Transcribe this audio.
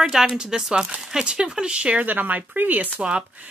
I dive into this swap, I did want to share that on my previous swap,